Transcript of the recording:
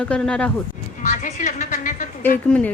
करणार आहोत. माझ्याशी लग्न करण्याचा तुझा एक मिनिट.